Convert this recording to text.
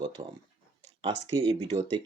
স্বাগতম। আজকে এই ভিডিওতে।